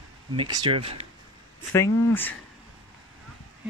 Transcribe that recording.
A mixture of things.